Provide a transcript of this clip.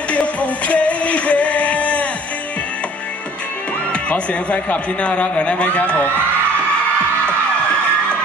เดียว oh baby ขอเสียงแฟนคลับที่น่ารักหน่อยได้ไหมครับผม